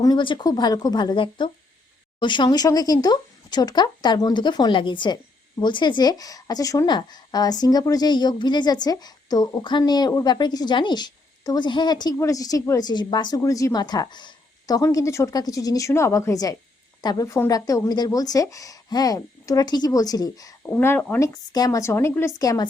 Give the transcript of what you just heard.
অগ্নি বলছে খুব ভালো খুব ভালো, দেখ তো। ওর সঙ্গে সঙ্গে কিন্তু ছোটকা তার বন্ধুকে ফোন লাগিয়েছে, বলছে যে আচ্ছা শোন না, সিঙ্গাপুরে যে ইয়ক ভিলেজ আছে তো ওখানে ওর ব্যাপারে কিছু জানিস? তো বলছে হ্যাঁ হ্যাঁ ঠিক বলেছিস ঠিক বলেছিস, বাসু গুরুজি মাথা। তখন কিন্তু ছোটকা কিছু জিনিস শুনে অবাক হয়ে যায়। তারপর ফোন রাখতে অগ্নিদের বলছে হ্যাঁ তোরা ঠিকই বলছিলি, ওনার অনেক স্ক্যাম আছে, অনেকগুলো স্ক্যাম আছে।